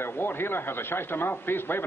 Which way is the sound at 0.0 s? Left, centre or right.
Left.